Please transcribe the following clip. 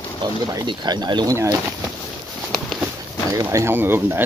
Ôm cái bẫy đi khệ nệ luôn cả nhà. Này cái bẫy heo ngựa mình để.